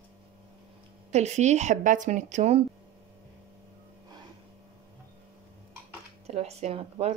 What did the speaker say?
ندخل فيه حبات من الثوم، لو حسيناها كبار.